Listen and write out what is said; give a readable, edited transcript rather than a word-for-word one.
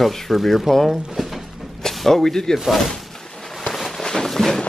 Cups for beer pong. Oh, we did get 5.